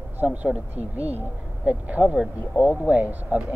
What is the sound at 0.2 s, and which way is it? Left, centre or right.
Speech, right.